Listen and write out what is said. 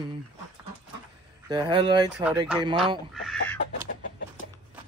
The headlights, how they came out.